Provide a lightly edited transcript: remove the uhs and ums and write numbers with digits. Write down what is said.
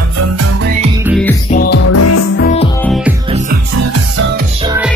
And the rain is falling.